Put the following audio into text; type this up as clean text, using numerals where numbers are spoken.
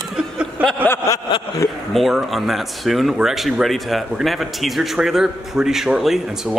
More on that soon. We're actually ready to, we're gonna have a teaser trailer pretty shortly, and so